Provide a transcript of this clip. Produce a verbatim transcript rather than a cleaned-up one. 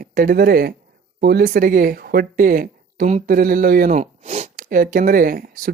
ತಡೆದರೆ ಪೊಲೀಸರಿಗೆ ಹೊಟ್ಟೆ ತುಂಬುತ್ತಿರಲಿಲ್ಲವೇನೋ. ಯಾಕೆಂದರೆ.